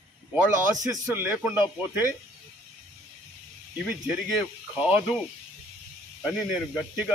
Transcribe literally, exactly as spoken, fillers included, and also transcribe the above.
వాళ్ళ ఆశీస్సులు లేకుండా పోతే ఇవి జరిగే కాదు అని నేను గట్టిగా.